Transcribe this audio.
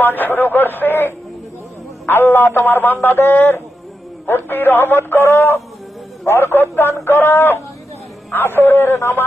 শুরু করছি। আল্লাহ তোমার বান্দাদের প্রতি রহমত করো, বরকত দান করো। আসরের নামাজ।